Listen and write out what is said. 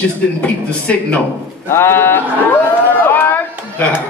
Just didn't peep the signal.